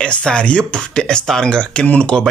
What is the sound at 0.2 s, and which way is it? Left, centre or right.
Speech, left.